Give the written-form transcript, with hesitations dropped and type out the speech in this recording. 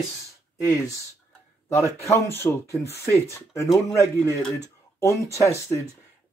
This is that a council can fit an unregulated, untested